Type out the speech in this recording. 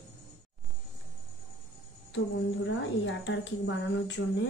তো বন্ধুরা, এই আটার কেক বানানোর জন্যে